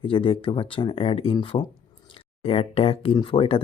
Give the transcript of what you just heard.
এই যে দেখতে পাচ্ছেন add info, add tag info, এটাতে।